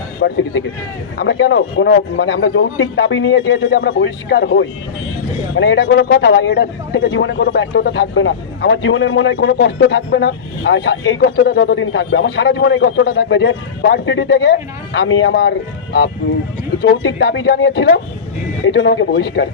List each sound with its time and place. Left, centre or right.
0.2 s a man's voice: left